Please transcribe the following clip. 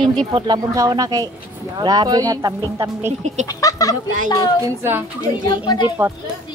Hindi pot labon sa una kay grabe nga tambling-tambling. Kinsa? Hindi pot.